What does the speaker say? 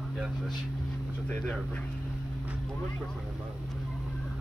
Regarde, je vais t'aider un peu. Pour moi, personnellement.